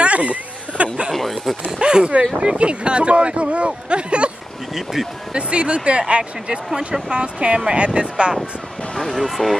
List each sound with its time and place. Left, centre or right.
0.0 s a sound: right
1.1 s speech: centre
1.8 s speech: right
5.3 s speech: right
9.1 s speech: centre